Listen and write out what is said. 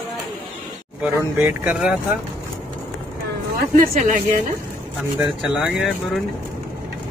Varun wait कर रहा था। हाँ, अंदर चला गया ना, अंदर चला गया है वरुण।